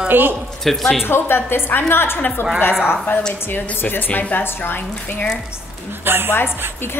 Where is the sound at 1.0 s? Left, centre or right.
Left.